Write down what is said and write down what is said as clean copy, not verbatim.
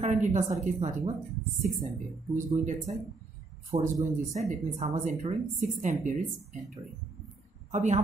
Current in the circuit is nothing but 6 ampere. 2 is going that side, 4 is going this side. That means how much entering? 6 ampere is entering. अब यहाँ।